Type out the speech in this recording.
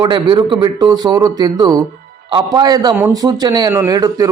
ಗೋಡೆ ಬಿರುಕು ಬಿಟ್ಟು ಸೋರುತ್ತಿದ್ದು, ಅಪಾಯದ ಮುನ್ಸೂಚನೆಯನ್ನು ನೀಡುತ್ತಿರುವ.